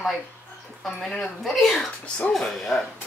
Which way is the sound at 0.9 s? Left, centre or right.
Centre.